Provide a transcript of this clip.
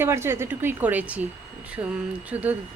পারছো এতটুকুই করেছি, শুধু।